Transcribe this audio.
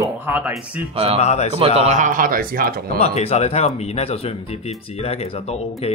王哈蒂斯。係啊，哈蒂斯。咁啊當係哈蒂斯哈種。咁啊，其實你睇個面咧，就算唔貼貼紙咧，其實都 OK。